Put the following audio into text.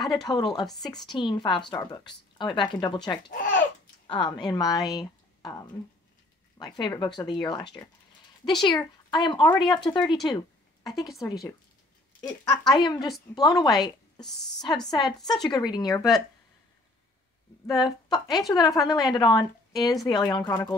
I had a total of 16 5-star books. I went back and double-checked in my like favorite books of the year last year. This year, I am already up to 32. I think it's 32. I am just blown away. Have said such a good reading year, but the answer that I finally landed on is the Elyon Chronicles.